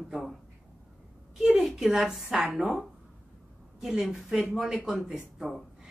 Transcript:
¿Quieres quedar sano? Y el enfermo le contestó: